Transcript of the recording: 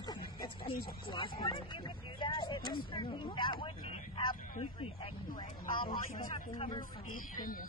If you could do that, that would be absolutely excellent. All you have to cover would be.